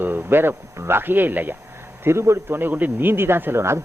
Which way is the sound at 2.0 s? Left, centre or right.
Right.